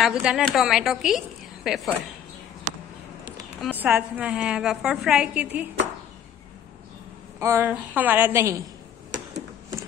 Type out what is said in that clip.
साबूदाना tomato की wafer, साथ में है वेफर फ्राई की थी और हमारा दही।